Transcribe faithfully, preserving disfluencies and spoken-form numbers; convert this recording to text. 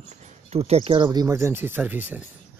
to take care of the emergency services.